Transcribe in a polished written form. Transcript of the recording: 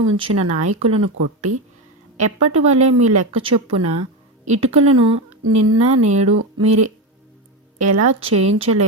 ఉంచిన నాయకులను కొట్టి, ఎప్పటివలె మీ లెక్క చొప్పున ఇటుకలను నిన్న నేడు మీరు ఎలా చేయించలేదో.